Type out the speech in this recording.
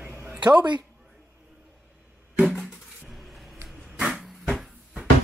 Kobe.